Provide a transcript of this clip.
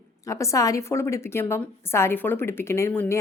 അപ്പോൾ sari fall പിടിപ്പിക്കുമ്പം sari fall പിടിപ്പിക്കുന്നതിന് മുന്നേ.